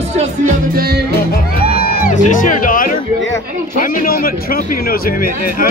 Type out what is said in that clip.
Just the other day. Is this your daughter? Yeah. I'm a Trumpy knows him.